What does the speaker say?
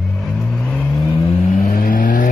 (no speech)